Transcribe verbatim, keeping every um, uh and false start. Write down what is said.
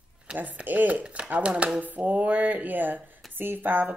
That's it. I want to move forward. Yeah. See, Five of